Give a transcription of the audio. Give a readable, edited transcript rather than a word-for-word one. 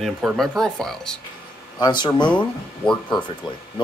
Import my profiles. On Sermoon, worked perfectly. No